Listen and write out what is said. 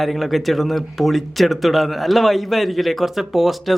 കാര്യങ്ങളൊക്കെ വെച്ചിട്ടൊന്ന് പൊളിച്ചെടുത്തിടാന്ന് നല്ല വൈബായിരിക്കില്ലേ? കുറച്ച് പോസ്റ്റേഴ്സ്.